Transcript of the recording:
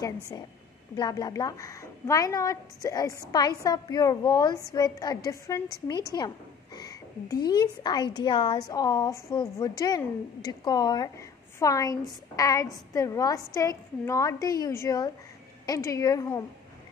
Can say blah blah blah. Why not spice up your walls with a different medium? These ideas of wooden decor finds adds the rustic, not the usual, into your home.